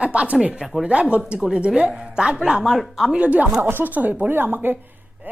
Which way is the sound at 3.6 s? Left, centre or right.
Right.